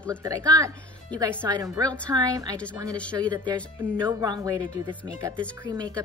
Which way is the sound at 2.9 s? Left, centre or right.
Centre.